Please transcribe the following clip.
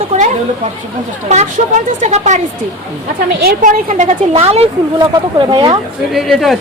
করে? 550 টাকা per stick. আচ্ছা, আমি এরপর এখানে দেখাচ্ছি লাল এই ফুলগুলো কত করে ভাইয়া? এটা।